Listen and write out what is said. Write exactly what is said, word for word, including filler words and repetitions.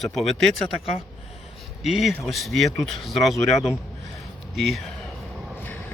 Це повитиця така. І ось є тут зразу рядом і.